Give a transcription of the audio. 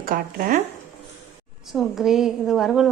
காட்டுறேன். ஸோ இது வறுவல்.